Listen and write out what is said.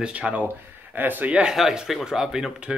This channel. So yeah, that is pretty much what I've been up to.